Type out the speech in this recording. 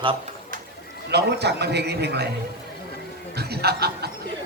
ครับ น้องรู้จักไหมเพลงนี้เพลงอะไร?